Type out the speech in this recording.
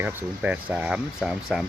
ครับ 083 33